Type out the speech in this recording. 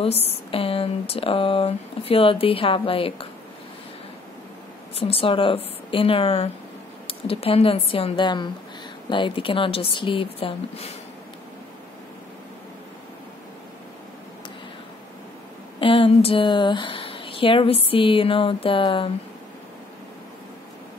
And I feel that they have like some sort of inner dependency on them, like they cannot just leave them. And here we see, you know, the